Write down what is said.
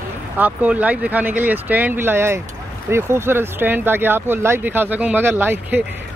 आपको लाइव दिखाने के लिए स्टैंड भी लाया है, तो ये खूबसूरत स्टैंड ताकि आपको लाइव दिखा सकूँ, मगर लाइव के।